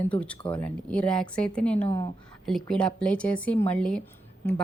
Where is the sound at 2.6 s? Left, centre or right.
Centre.